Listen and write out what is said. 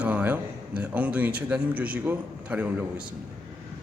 강화요? 네, 엉덩이 최대한 힘 주시고 다리 올려보겠습니다.